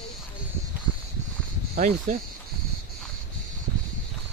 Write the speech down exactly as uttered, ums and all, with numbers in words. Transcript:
Hangisi?